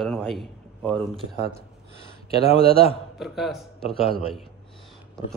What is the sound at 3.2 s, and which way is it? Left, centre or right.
A man's voice, centre.